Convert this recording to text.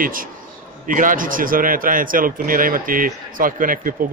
Igrači će za vreme trajanja celog turnira imati svakako nekakve.